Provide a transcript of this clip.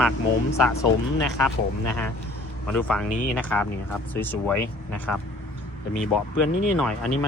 หมักหมมสะสมนะครับผมนะฮะมาดูฝั่งนี้นะครับนี่ครับสวยๆนะครับ จะมีเบาะเปื้อนนิดๆหน่อยอันนี้